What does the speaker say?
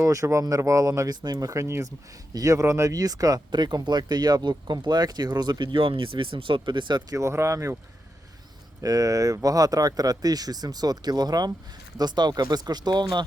Того, щоб вам не рвало навісний механізм. Євронавіска, три комплекти яблук в комплекті, грузопідйомність 850 кг. Вага трактора 1700 кг, доставка безкоштовна.